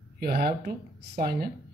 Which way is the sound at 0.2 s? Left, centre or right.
Right.